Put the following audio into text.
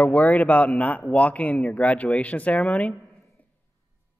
Worried about not walking in your graduation ceremony?